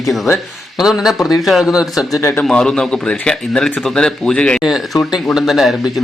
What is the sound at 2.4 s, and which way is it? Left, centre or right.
Speech, centre.